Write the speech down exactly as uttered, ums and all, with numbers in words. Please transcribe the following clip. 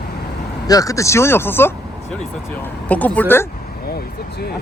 야, 그때 지원이 없었어? 지연이 있었지요. 벚꽃 볼 때? 어, 있었지.